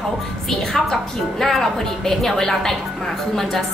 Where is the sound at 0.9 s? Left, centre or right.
Centre.